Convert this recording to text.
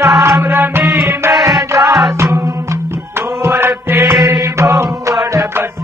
Ram rummy मैं जासूं, तू और तेरी बहू अड़ बस।